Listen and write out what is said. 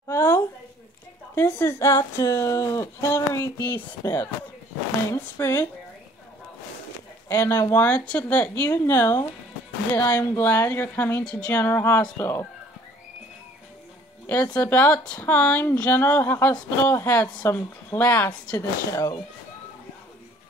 Well, this is out to Hillary B. Smith. My name's Ruth, and I wanted to let you know that I'm glad you're coming to General Hospital. It's about time General Hospital had some class to the show.